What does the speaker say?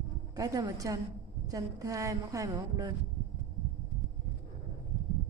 Cái tơ một chân, chân thứ hai móc hai mũi móc đơn.